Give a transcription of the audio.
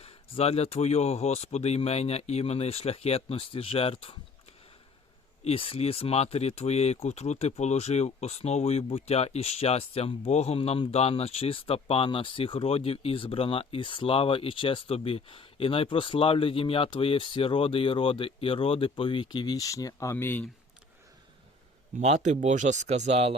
Задля Твого, Господи, імення, імени і шляхетності жертв і сліз матері Твоєї, котру Ти положив основою буття і щастям, Богом нам дана чиста пана, всіх родів ізбрана, і слава і честь Тобі, і най прославлять ім'я Твоє всі роди і роди, і роди по віки вічні. Амінь. Мати Божа сказала.